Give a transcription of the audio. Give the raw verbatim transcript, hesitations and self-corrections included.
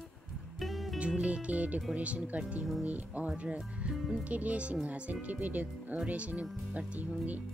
झूले के डेकोरेशन करती होंगी और उनके लिए सिंहासन की भी डेकोरेशन करती होंगी।